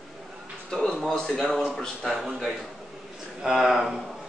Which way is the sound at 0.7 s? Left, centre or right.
Centre.